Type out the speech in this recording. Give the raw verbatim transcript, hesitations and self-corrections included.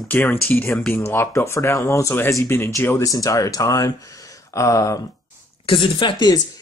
Guaranteed him being locked up for that long. So has he been in jail this entire time? Um, because the fact is,